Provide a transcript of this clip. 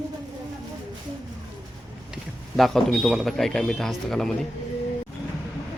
ठीक आहे, दाखवा तुम्ही तुम्हाला आता काय काय मिळतं हस्तकलामध्ये.